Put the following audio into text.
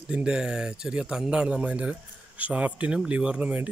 ഇതിൻ്റെ ചെറിയ തണ്ടാണ് നമ്മളതിൻ്റെ ഷാഫ്റ്റിനും ലിവറിനും വേണ്ടി.